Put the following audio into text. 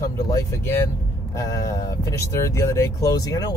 Come to life again. Finished third the other day, closing. I know.